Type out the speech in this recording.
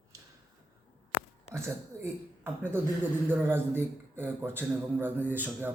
আচ্ছা, এই আপনি তো দীর্ঘদিন ধরে রাজনীতি করছেন এবং রাজনীতির সঙ্গে।